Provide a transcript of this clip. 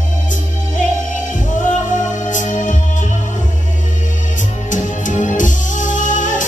Anymore.